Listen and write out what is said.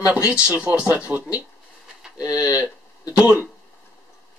ما بغيتش الفرصة تفوتني دون.